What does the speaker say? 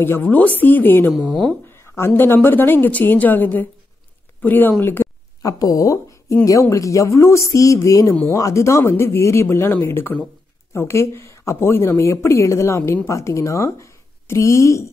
எவ்வளோ சி வேணுமோ அந்த நம்பர் தானே இங்கே சேஞ்ச் ஆகுது. புரியுதா உங்களுக்கு? அப்போ இங்கே உங்களுக்கு எவ்வளோ சி வேணுமோ அதுதான் வந்து வேரியபிளாக நம்ம எடுக்கணும். ஓகே, அப்போ இது நம்ம எப்படி எழுதலாம் அப்படின்னு பார்த்தீங்கன்னா 3.